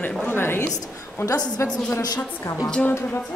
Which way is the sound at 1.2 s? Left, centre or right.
Left.